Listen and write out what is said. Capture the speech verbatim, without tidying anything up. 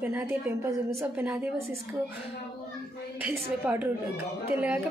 पहना दिया, पैम्पर्स सब पहना दिया, बस इसको फेस में पाउडर तेल लगा के।